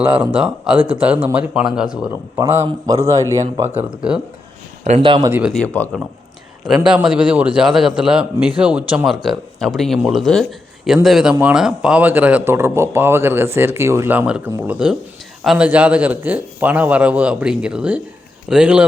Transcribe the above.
நல்லா இருந்தால் அதுக்கு தகுந்த மாதிரி பணம் காசு வரும். பணம் வருதா இல்லையான்னு பார்க்குறதுக்கு ரெண்டாம் அதிபதியை பார்க்கணும். ரெண்டாம் அதிபதி ஒரு ஜாதகத்தில் மிக உச்சமாக இருக்கார் அப்படிங்கும் பொழுது எந்த விதமான பாவகிரக தொடர்போ பாவகிரக சேர்க்கையோ இல்லாமல் இருக்கும் பொழுது அந்த ஜாதகருக்கு பண வரவு அப்படிங்கிறது ரெகுலர்.